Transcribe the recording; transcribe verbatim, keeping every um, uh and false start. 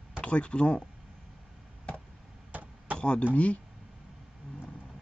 trois exposants trois demi.